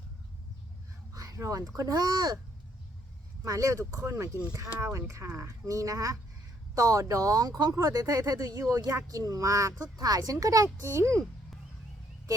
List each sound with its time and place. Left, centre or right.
1.1 s a sound: right
1.7 s speech: right
3.4 s speech: right